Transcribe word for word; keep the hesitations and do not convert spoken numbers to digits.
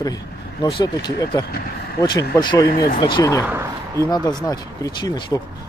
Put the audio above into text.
Но все-таки это очень большое имеет значение. И надо знать причины, чтобы